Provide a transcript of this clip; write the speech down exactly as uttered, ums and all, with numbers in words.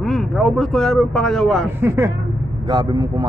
Mm, naubos ko na yung pangalawa. Grabe mo kumain.